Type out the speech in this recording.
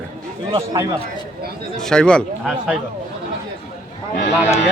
এগুলো সাইবাল। সাইওয়াল। হ্যাঁ, সাইবাল। লাল।